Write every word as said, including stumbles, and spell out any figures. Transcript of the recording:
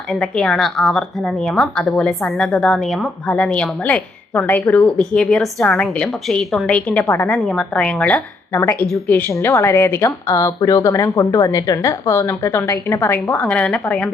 എന്തൊക്കെയാണ്? ആവർത്തന നിയമം, അതുപോലെ സന്നദ്ധതാ നിയമം, ഫല നിയമം, അല്ലേ? തൊണ്ടയ്ക്കൊരു ബിഹേവിയറിസ്റ്റ് ആണെങ്കിലും പക്ഷേ ഈ തൊണ്ടയ്ക്കിന്റെ പഠന നിയമത്രയങ്ങൾ നമ്മുടെ എഡ്യൂക്കേഷനിൽ വളരെയധികം പുരോഗമനം കൊണ്ടുവന്നിട്ടുണ്ട്. അപ്പോൾ നമുക്ക് തൊണ്ടയ്ക്കിനെ പറയുമ്പോൾ അങ്ങനെ തന്നെ പറയാൻ.